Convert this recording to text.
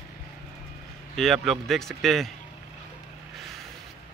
ये आप लोग देख सकते हैं।